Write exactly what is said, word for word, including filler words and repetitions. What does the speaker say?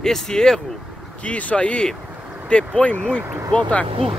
Esse erro, que isso aí depõe muito contra a cultura.